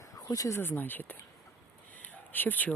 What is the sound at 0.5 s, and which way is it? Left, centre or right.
Speech, left.